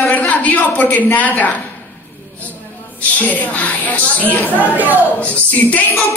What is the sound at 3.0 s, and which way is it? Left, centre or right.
Speech, left.